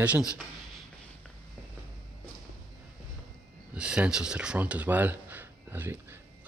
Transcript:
The sensors to the front as well as we.